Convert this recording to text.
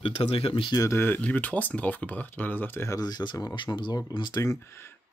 Tatsächlich hat mich hier der liebe Thorsten draufgebracht, weil er sagte, er hatte sich das ja auch schon mal besorgt. Und das Ding